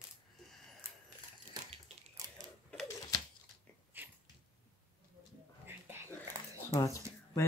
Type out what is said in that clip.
So that's